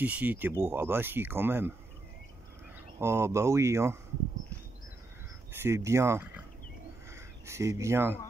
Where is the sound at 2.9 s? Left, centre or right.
Centre.